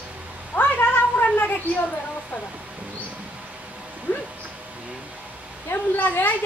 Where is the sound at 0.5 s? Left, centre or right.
Left.